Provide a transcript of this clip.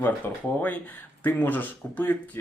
Інвертор Huawei ти можеш купити.